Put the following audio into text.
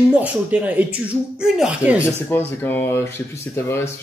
Mort sur le terrain et tu joues 1h15. C'est quoi? C'est quand, je sais plus si c'est Tavares.